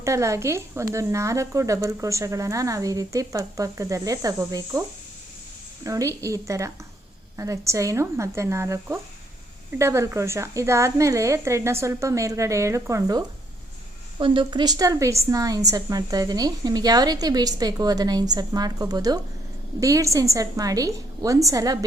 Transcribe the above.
Total ಆಗಿ ಒಂದು 4 double ಕ್ರೋಶಗಳನ್ನು ನಾವು ಈ ರೀತಿ ಪಕ್ಕ ಪಕ್ಕದಲ್ಲೇ ತಗೋಬೇಕು. ನೋಡಿ, ಈ ಥರ 4 ಚೈನು ಮತ್ತು 4 ಡಬಲ್ ಕ್ರೋಶ. ಇದಾದಮೇಲೆ ಥ್ರೆಡ್ನ ಸ್ವಲ್ಪ ಮೇಲ್ಗಡೆ ಎಳ್ಕೊಂಡು ಒಂದು ಕ್ರಿಸ್ಟಲ್ ಬೀಡ್ಸ್ನ ಇನ್ಸರ್ಟ್ ಮಾಡ್ತಾ ಇದ್ದೀನಿ. ನಿಮಗೆ ಯಾವ ರೀತಿ ಬೀಡ್ಸ್ ಬೇಕು ಅದನ್ನು ಇನ್ಸರ್ಟ್ ಮಾಡ್ಕೋಬೋದು. ಬೀಡ್ಸ್ ಇನ್ಸರ್ಟ್ ಮಾಡಿ ಒಂದು ಸಲ.